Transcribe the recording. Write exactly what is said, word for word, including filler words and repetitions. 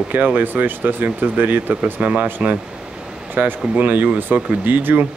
Lauke laisvai šitas jungtis daryt, ta prasme mašinoj. Čia aišku būna jų visokių dydžių.